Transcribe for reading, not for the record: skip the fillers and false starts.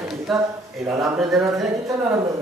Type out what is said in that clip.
Aquí está el alambre de la arcena, aquí está el alambre de